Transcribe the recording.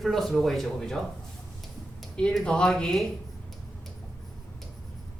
플러스 로그 a 제곱이죠. 1 더하기.